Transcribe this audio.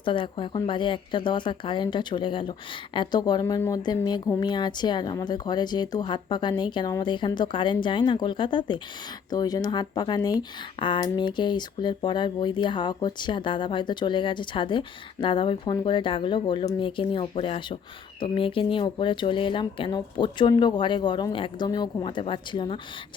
তো দেখো এখন বাজে 1:10 আর কারেন্টটা চলে গেল। এত গরমের মধ্যে মেয়ে ঘুমিয়ে আছে, আর আমাদের ঘরে যেহেতু হাত পাকা নেই, কেন আমাদের এখানে তো কারেন্ট যায় না কলকাতাতে, তো ওই জন্য হাত পাকা নেই। আর মেয়েকে স্কুলের পড়ার বই দিয়ে হাওয়া করছি, আর দাদাভাই তো চলে গেছে ছাদে। দাদাভাই ফোন করে ডাকলো, বললো মেয়েকে নিয়ে ওপরে আসো। তো মেয়েকে নিয়ে ওপরে চলে এলাম, কেন প্রচণ্ড ঘরে গরম, একদমই ও ঘুমাতে পারছিল না।